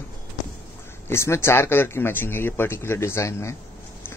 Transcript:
इसमें 4 कलर की मैचिंग है ये पर्टिकुलर डिज़ाइन में।